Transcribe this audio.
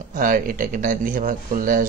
আর এটাকে 9 দিয়ে ভাগ করলে।